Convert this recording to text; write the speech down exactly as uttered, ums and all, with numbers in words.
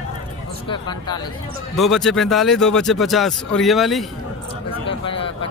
उसके पैंतालीस। दो बच्चे पैंतालीस, दो बच्चे पचास। और ये वाली? उसके।